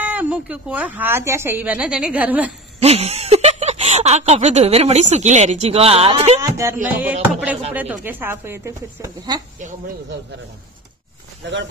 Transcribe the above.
मुख्य को हाथ या सही बना जने घर में। आ कपड़े धोए मेरे बड़ी सुखी ले रही जी को हाथ। घर में ये कपड़े कुपड़े धोके साफ हुए थे, फिर से हो गए हैं।